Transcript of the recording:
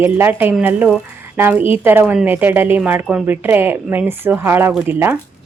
ಎಲ್ಲ ಟೈಮ್ನಲ್ಲೂ ನಾವು ಈ ಥರ ಒಂದು ಮೆಥಡಲ್ಲಿ ಮಾಡ್ಕೊಂಡ್ಬಿಟ್ರೆ ಮೆಣಸು ಹಾಳಾಗೋದಿಲ್ಲ.